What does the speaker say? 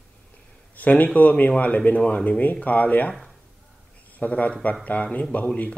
ක්ෂණිකව මේවා ලැබෙනවා නෙමෙයි, කාලයක් සතර සතිපට්ඨානේ බහුලී.